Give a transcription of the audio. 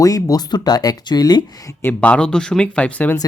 ওই বস্তুটা অ্যাকচুয়ালি এই 12.57।